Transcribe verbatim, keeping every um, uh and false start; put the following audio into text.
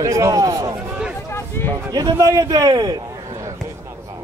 Znowu to samo. Jeden na jeden!